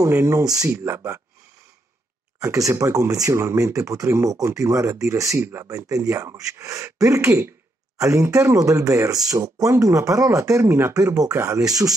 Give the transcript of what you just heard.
E non sillaba, anche se poi convenzionalmente potremmo continuare a dire sillaba, intendiamoci, perché all'interno del verso, quando una parola termina per vocale, su